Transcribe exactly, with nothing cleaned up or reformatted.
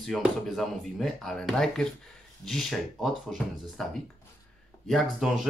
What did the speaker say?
Ją sobie zamówimy, ale najpierw dzisiaj otworzymy zestawik. Jak zdążę.